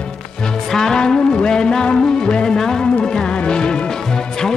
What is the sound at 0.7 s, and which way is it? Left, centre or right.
Music, centre.